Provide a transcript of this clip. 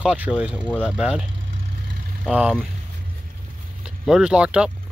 Clutch really isn't wore that bad. Motor's locked up.